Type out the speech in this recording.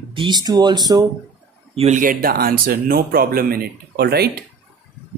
These two also, you will get the answer, no problem in it. All right.